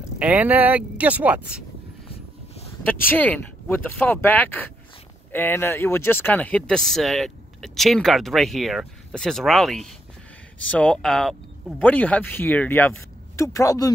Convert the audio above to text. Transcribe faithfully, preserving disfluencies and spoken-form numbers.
And uh, guess what? The chain would fall back, and uh, it would just kind of hit this uh, chain guard right here that says Raleigh. So uh, what do you have here? You have two problems.